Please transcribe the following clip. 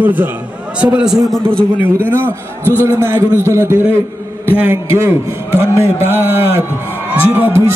पर्छ, सबैलाई सबै मनपर्छ पनि हुँदैन। जो जसले माया गर्नुहुन्छ त्यसलाई धेरै thank you, धन्यवाद। जीव।